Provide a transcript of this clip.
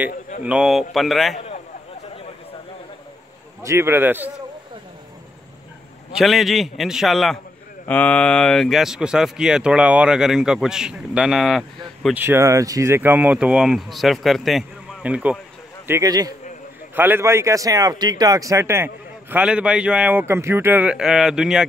9:15 जी brothers. चलें जी, इंशाल्लाह guest को सर्व किया है थोड़ा और, अगर इनका कुछ दाना कुछ चीज़ें कम हो तो वो हम सर्व करते हैं इनको। ठीक है जी। खालिद भाई कैसे हैं आप? ठीक ठाक सेट हैं? खालिद भाई जो हैं वो कंप्यूटर दुनिया।